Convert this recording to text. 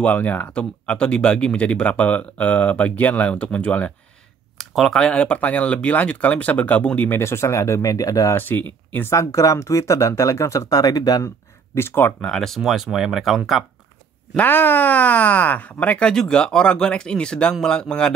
Menjualnya atau dibagi menjadi berapa bagian lah untuk menjualnya. Kalau kalian ada pertanyaan lebih lanjut, kalian bisa bergabung di media sosialnya, ada si Instagram, Twitter, dan Telegram, serta Reddit dan Discord. Nah, ada semuanya mereka lengkap. Nah, mereka juga Oragon X ini sedang mengadakan